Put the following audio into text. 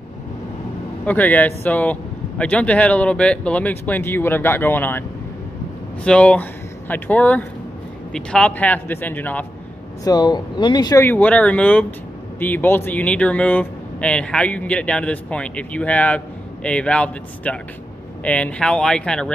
Okay guys, so I jumped ahead a little bit, but let me explain to you what I've got going on. So I tore the top half of this engine off. So let me show you what I removed, the bolts that you need to remove, and how you can get it down to this point if you have a valve that's stuck, and how I kind of